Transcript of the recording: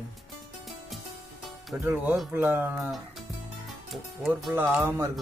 Petrol over ஃபுல்லாக ஆகாமல்.